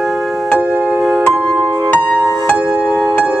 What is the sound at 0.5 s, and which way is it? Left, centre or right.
Music, right.